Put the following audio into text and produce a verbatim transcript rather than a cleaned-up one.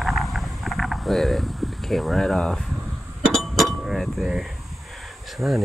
Look at it. It came right off. Right there. It's not.